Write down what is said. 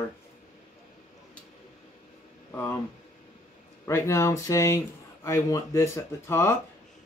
Right now I'm saying I want this at the top.